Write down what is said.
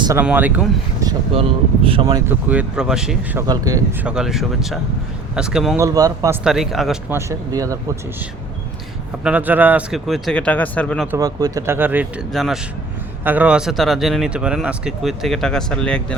আসসালামু আলাইকুম সকল সম্মানিত কুয়েত প্রবাসী, সকলকে সকালের শুভেচ্ছা। আজকে মঙ্গলবার 5 তারিখ আগস্ট মাসের 2025। আপনারা যারা আজকে কুয়েত থেকে টাকা ছাড়বেন অথবা কুয়েতে টাকার রেট জানার আগ্রহ আছে তারা জেনে নিতে পারেন। আজকে কুয়েত থেকে টাকা ছাড়লে একদিন।